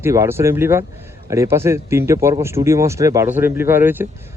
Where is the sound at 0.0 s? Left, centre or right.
Centre.